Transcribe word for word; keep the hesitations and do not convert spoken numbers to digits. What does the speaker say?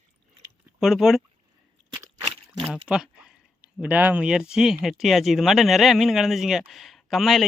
போடு போடு. அப்பா, விடா முயற்சி வெற்றியாச்சு. இது மட்டும் நிறையா மீன் கிடந்துச்சுங்க கம்மாயில்.